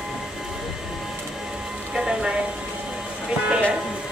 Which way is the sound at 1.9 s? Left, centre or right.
Centre.